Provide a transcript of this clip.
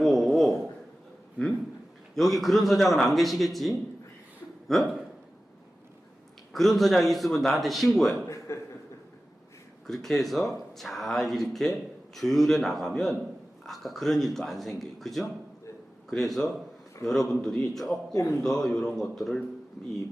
응? 여기 그런 서장은 안 계시겠지? 어? 그런 서장이 있으면 나한테 신고해. 그렇게 해서 잘 이렇게 조율해 나가면 아까 그런 일도 안 생겨요. 그죠? 그래서 여러분들이 조금 더 이런 것들을 이